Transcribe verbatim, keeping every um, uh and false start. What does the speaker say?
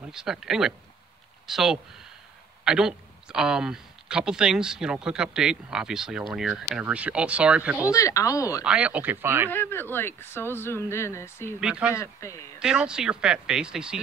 What do you expect? Anyway, so I don't, um, couple things, you know, quick update. Obviously, our one year anniversary. Oh, sorry, Pickles. Hold it out. I, okay, fine. You have it like so zoomed in, I see my Because fat face. They don't see your fat face. They see